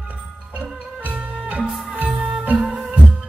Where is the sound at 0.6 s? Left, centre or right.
Right.